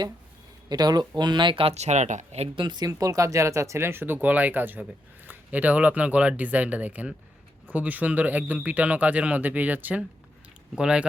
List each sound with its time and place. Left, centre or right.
0.7 s speech: right
2.6 s speech: right; by 11.0 s centre